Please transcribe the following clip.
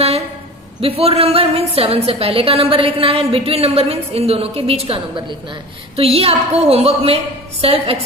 है। Before number means 7 से पहले का नंबर लिखना है, between number means in दोनों के बीच का नंबर लिखना है। तो ये आपको होमवर्क में सेल्फ।